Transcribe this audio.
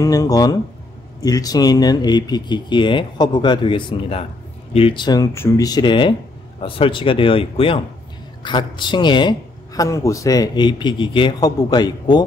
있는 건 1층에 있는 AP 기기의 허브가 되겠습니다. 1층 준비실에 설치가 되어 있고요. 각 층에 한 곳에 AP 기기의 허브가 있고.